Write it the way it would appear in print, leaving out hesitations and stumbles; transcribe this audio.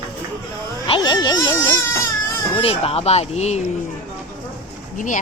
এই এই এই এই এই, ওরে বাবা রে গিনি।